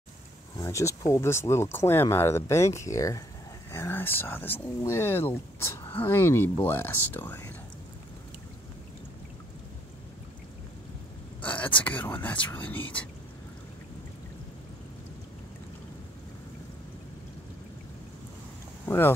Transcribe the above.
Well, I just pulled this little clam out of the bank here, and I saw this little tiny blastoid. That's a good one. That's really neat. What else?